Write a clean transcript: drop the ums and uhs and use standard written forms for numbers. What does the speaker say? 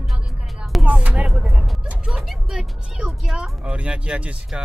और यहाँ क्या चीज़ का।